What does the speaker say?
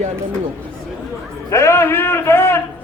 Yerlerini yok. Nehirden.